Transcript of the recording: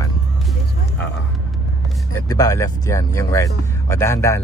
This one? Oo. Eh, di ba left yan, yung right. O, dahan-dahan.